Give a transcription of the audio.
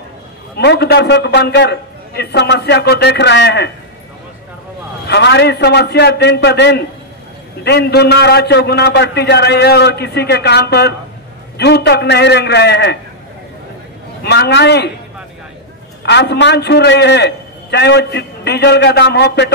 मूक दर्शक बनकर इस समस्या को देख रहे हैं। हमारी समस्या दिन पर दिन, दिन दुना रात चौगुना बढ़ती जा रही है और किसी के कान पर जू तक नहीं रेंग रहे हैं। महंगाई आसमान छू रही है, चाहे वो डीजल का दाम हो, पेट्रोल।